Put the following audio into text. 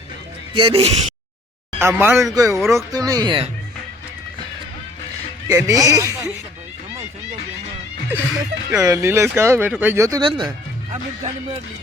કે નહીં, આ માણસ કોઈ ઓળખતું નહીં હે કે નહીં? નિલેશ કાં બેઠો, કોઈ જોતું નથી ને?